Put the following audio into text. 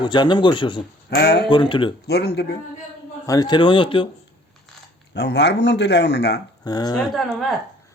Canlı mı konuşuyorsun? He. Görüntülü. Görüntülü. Hani telefon yok diyor. Lan var bunun telefonuna. Sevdan'ın var.